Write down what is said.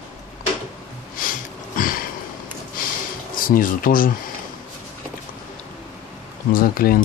Снизу тоже заклеен.